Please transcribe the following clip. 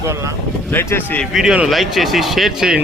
దయచేసి వీడియోను లైక్ చేసి షేర్ చేయండి.